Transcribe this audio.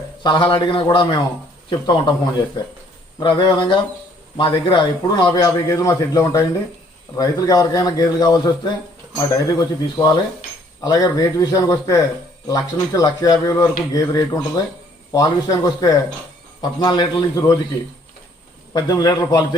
సలహాలు అడిగినా కూడా మేము చెప్తూ ఉంటాం ఫోన్ చేస్తే. మరి అదేవిధంగా మా దగ్గర ఎప్పుడూ 40-50 గేదెలు మా షెడ్లో ఉంటాయండి. రైతులకు ఎవరికైనా గేదెలు కావాల్సి వస్తే మా డైరీకి వచ్చి తీసుకోవాలి. అలాగే రేటు విషయానికి వస్తే 1,00,000 నుంచి 1,50,000 వరకు గేదె రేటు ఉంటుంది. పాలు విషయానికి వస్తే 14 లీటర్ల నుంచి రోజుకి 18 లీటర్ల పాలు.